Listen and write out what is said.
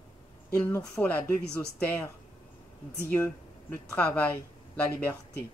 Il nous faut la devise austère, Dieu, le travail, la liberté.